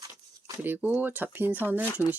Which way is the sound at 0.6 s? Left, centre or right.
Right.